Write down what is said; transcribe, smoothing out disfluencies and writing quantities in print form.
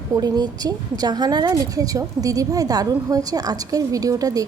পড়ে নিচ্ছি। জাহানারা লিখেছ, দিদিভাই দারুণ হয়েছে আজকের ভিডিওটা।